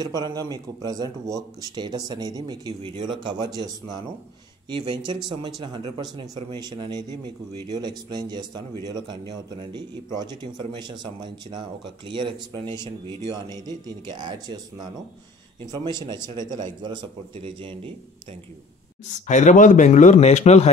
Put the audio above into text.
పరంగా మీకు present work status అనేది మీకు ఈ వీడియోలో కవర్ చేస్తున్నాను. ఈ వెంచర్కి సంబంధించిన 100% ఇన్ఫర్మేషన్ అనేది మీకు వీడియోలో ఎక్స్ప్లెయిన్ చేస్తాను. వీడియోలో కంటిన్యూ అవుతుందండి. ఈ ప్రాజెక్ట్ ఇన్ఫర్మేషన్ సంబంధించిన ఒక clear explanation video అనేది దీనికి యాడ్ చేస్తున్నాను. ఇన్ఫర్మేషన్ నచ్చినట్టయితే లైక్ ద్వారా సపోర్ట్ తెలియజేయండి. Thank you. Hyderabad Bengaluru national.